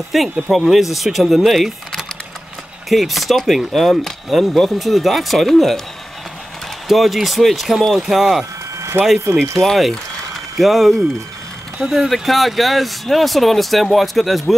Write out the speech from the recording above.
I think the problem is the switch underneath keeps stopping. And welcome to the dark side, isn't it? Dodgy switch, come on car. Play for me, play. Go. So there the car goes. Now I sort of understand why it's got those wheels.